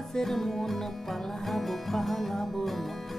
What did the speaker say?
মন পালাবো পালাবো মন।